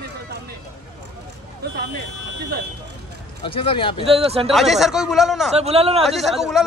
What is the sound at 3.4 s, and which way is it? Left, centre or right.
Speech, centre.